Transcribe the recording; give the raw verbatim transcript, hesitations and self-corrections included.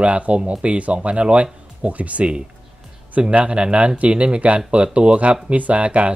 ลาคมของปี สองพันห้าร้อยหกสิบสี่ ซึ่งณขณะนั้นจีนได้มีการเปิดตัวครับมิสไซล์อากาศ